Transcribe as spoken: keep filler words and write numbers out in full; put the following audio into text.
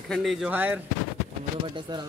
खंडी जोहार। हमरो बटे सर।